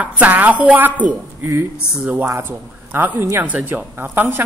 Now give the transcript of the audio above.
杂花果于石蛙中，然后酝酿成酒，然后芳香。